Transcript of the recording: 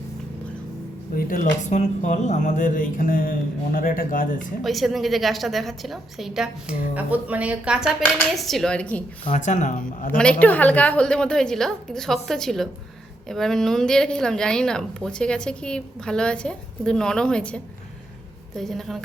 এইটা লক্ষ্মণ ফল, আমাদের এইখানে ওনার একটা গাছ আছে। ওই সেদিনকে যে গাছটা দেখাচ্ছিলাম সেইটা মানে কাঁচা পেরে নিয়ে এসেছিলো আর কি। কাঁচা না, আধা মানে একটু হালকা হলদে মতো হয়েছিল, কিন্তু শক্ত ছিল। এবার আমি নুন দিয়ে রেখেছিলাম, জানি না পচে গেছে কি ভালো আছে, কিন্তু নরম হয়েছে, তো এই জন্য এখন।